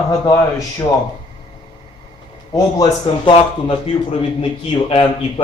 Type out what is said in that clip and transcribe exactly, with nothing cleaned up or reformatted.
Нагадаю, що область контакту напівпровідників N і P.